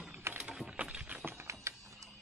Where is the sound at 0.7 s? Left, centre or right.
Right.